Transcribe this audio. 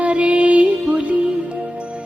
তারেই বলি।